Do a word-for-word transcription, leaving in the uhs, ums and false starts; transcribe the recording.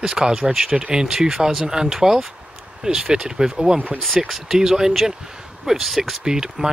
This car is registered in two thousand twelve and is fitted with a one point six diesel engine with six speed manual.